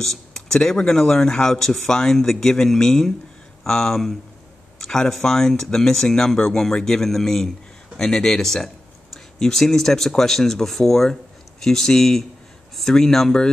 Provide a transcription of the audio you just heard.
Today we're going to learn how to find the given mean, how to find the missing number when we're given the mean in a data set. You've seen these types of questions before. If you see three numbers